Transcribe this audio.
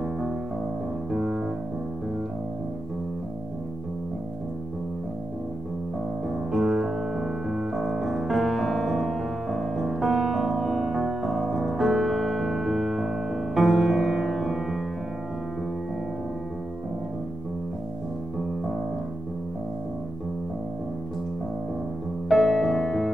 (no speech)